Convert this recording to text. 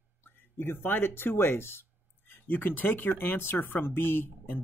You can find it two ways. You can take your answer from B and